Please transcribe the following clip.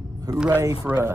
Hooray for us.